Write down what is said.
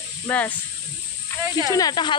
ব্যাস, কিছু না, একটা।